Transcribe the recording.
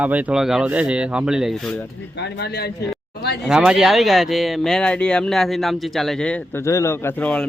હા ભાઈ, થોડા ગાળો દે છે, સાંભળી લેજે થોડી વાર. રામાજી આવી ગયા છે. મેન આઈડી એમને આથી નામથી ચાલે છે, તો જોઈ લો કચરો.